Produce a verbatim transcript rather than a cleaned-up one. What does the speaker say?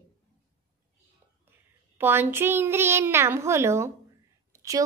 পঞ্চ ইন্দ্রিয়ের নাম হল।